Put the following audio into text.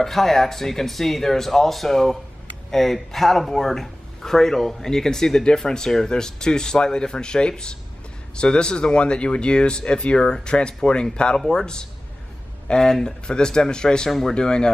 Kayak, so you can see there's also a paddleboard cradle, and you can see the difference here. There's two slightly different shapes. So this is the one that you would use if you're transporting paddleboards. And for this demonstration, we're doing